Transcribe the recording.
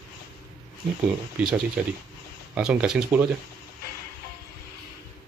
Ini bisa sih jadi. Langsung gasin 10 aja.